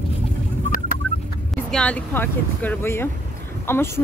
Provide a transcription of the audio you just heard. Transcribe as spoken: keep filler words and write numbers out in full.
Biz geldik, park ettik arabayı. Ama şunu